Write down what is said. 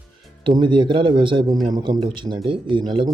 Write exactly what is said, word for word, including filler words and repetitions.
తొమ్మిది ఎకరాల వ్యవసాయ భూమి అమ్మకంలో వచ్చిందండి. ఇది నల్లగొండ.